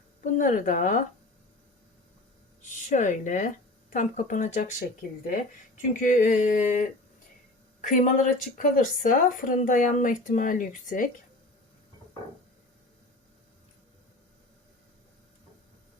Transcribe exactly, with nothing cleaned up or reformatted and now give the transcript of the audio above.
Bunları da şöyle tam kapanacak şekilde. Çünkü e, kıymalar açık kalırsa fırında yanma ihtimali yüksek.